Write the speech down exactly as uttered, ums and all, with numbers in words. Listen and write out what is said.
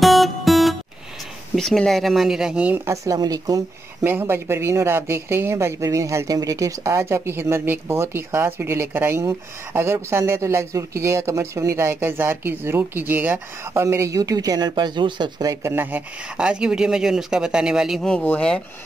बिस्मिल्लाहिर्रहमानिर्रहीम। अस्सलाम वालेकुम। मैं हूं बाजी परवीन और आप देख रहे हैं बाजी Parveen health and beauty tips. आज आपकी खिदमत में एक बहुत ही ख़ास वीडियो लेकर आई हूं। अगर पसंद है तो लाइक ज़रूर कीजिएगा, कमेंट्स में अपनी राय का इजहार की ज़रूर कीजिएगा और मेरे यूट्यूब चैनल पर ज़रूर सब्सक्राइब करना है। आज की वीडियो में जो नुस्खा बताने वाली हूँ वो है।